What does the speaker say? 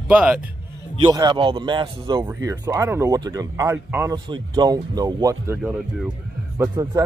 But you'll have all the masses over here. So I don't know what they're going to, I honestly don't know what they're going to do. But since